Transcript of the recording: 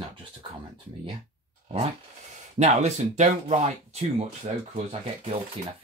Not just a comment to me, yeah? All right? Now, listen, don't write too much, though, because I get guilty and I